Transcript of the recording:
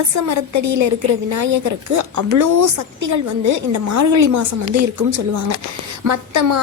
அரச மரத்தடியில் இருக்கிற விநாயகருக்கு அவ்வளோ சக்திகள் வந்து இந்த மார்கழி மாதம் வந்து இருக்கும்னு சொல்லுவாங்க. மற்ற